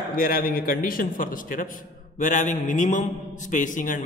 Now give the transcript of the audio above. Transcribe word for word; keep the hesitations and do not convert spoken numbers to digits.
We are having a condition for the stirrups. We are having minimum spacing and